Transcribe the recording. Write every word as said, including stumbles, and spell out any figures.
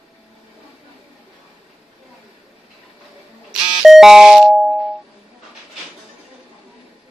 (no speech)